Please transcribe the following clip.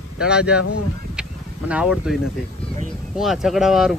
તળાજા હું મને આવડતું નથી. હું આ છકડા વાળું.